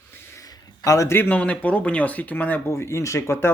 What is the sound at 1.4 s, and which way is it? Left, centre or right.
Speech, left.